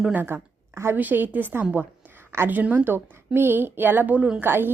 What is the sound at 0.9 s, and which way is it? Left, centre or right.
A woman's voice, right.